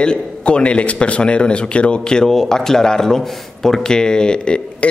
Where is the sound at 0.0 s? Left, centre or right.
Left.